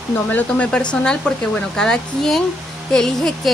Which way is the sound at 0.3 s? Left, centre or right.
Left.